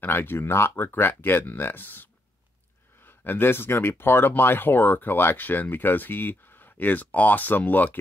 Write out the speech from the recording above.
And I do not regret getting this. And this is going to be part of my horror collection because he is awesome looking.